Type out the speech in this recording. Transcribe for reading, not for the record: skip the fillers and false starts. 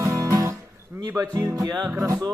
Не ботинки, а кроссовки.